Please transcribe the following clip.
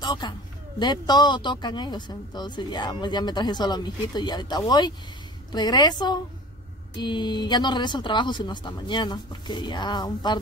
Tocan, de todo tocan ellos. Entonces ya me traje solo a mi hijito y ahorita voy, regreso y ya no regreso al trabajo sino hasta mañana, porque ya un par